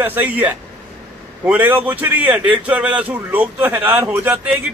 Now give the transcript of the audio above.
ऐसा ही है, होने का कुछ नहीं है। 150 रुपए का सूट, लोग तो हैरान हो जाते हैं कि।